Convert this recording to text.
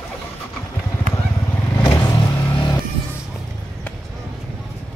(no speech)